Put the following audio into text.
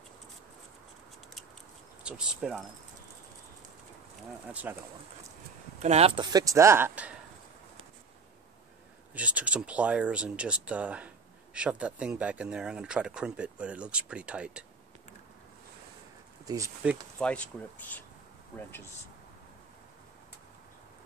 Some spit on it. That's not gonna work. Gonna have to fix that. I just took some pliers and just shoved that thing back in there. I'm gonna try to crimp it, but it looks pretty tight. These big vice grips wrenches.